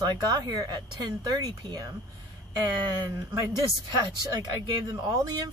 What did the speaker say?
So I got here at 10:30 p.m. and my dispatch, like, I gave them all the